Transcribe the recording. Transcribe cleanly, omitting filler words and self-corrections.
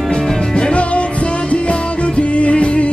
And old Santiago D.